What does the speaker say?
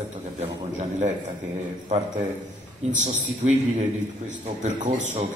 Che abbiamo con Gianni Letta, che è parte insostituibile di questo percorso.